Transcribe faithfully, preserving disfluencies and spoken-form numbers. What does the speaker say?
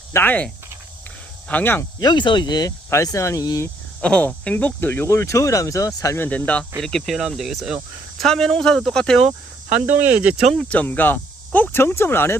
나의 방향, 여기서 이제 발생하는 이 어, 행복들, 요거를 조율하면서 살면 된다, 이렇게 표현하면 되겠어요. 참외 농사도 똑같아요. 한동에 이제 정점과 꼭 정점을 안 해도.